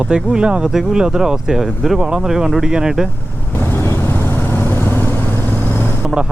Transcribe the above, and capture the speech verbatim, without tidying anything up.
പുറത്തേക്കും ഇല്ല അകത്തേക്കും ഇല്ലാത്തൊരവസ്ഥയാണ്. എന്തൊരു പാടാന്നറിയോ കണ്ടുപിടിക്കാനായിട്ട്. നമ്മുടെ.